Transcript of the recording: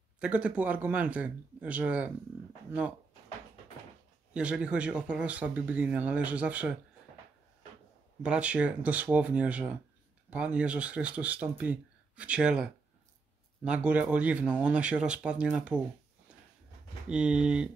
Tego typu argumenty, że no, jeżeli chodzi o proroctwa biblijne, należy zawsze brać je dosłownie, że Pan Jezus Chrystus wstąpi w ciele na Górę Oliwną, ona się rozpadnie na pół. I